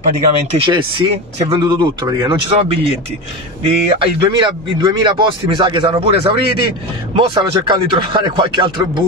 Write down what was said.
Praticamente i cessi, si è venduto tutto, praticamente non ci sono biglietti. I 2000 posti mi sa che sono pure esauriti. Mo stanno cercando di trovare qualche altro.